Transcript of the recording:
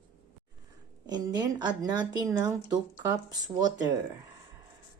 And then, add natin ng 2 cups water.